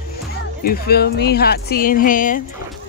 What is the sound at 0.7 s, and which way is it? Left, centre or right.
Speech, left.